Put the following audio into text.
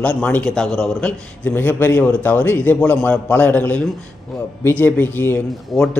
மாணிக்க தாகூர் அவர்கள். இது மிகப்பெரிய ஒரு தவறு. இதே போல் பல இடங்களிலும் பிஜேபிக்கு ஓட்டு.